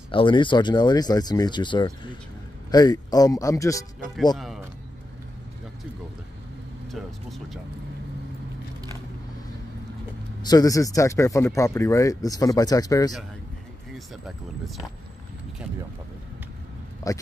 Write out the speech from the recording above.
Elanise, Sergeant Elanise, nice to meet you, sir. Nice to meet you, man. Hey, I'm just... Y'all can, y'all two go over there. We'll switch out. So this is taxpayer-funded property, right? This is funded by taxpayers? You gotta hang a step back a little bit, sir. You can't be on public. I